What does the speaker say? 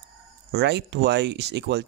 Write y is equal